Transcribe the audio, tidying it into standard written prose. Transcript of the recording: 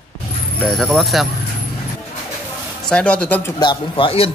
Để cho các bác xem. Size đo từ tâm trục đạp đến khóa yên.